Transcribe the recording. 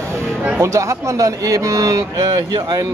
Und da hat man dann eben hier ein